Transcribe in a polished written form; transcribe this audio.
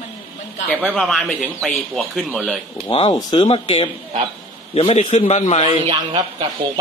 มันเก่า เก็บไว้ประมาณไม่ถึงปีปลวกขึ้นหมดเลย ว้าวซื้อมาเก็บ ครับ ยังไม่ได้ขึ้นบ้านใหม่ ยังครับกับปลูก